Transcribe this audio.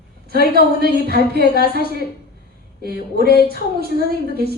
저희가 오늘 이 발표회가 사실 올해 처음 오신 선생님도 계시고.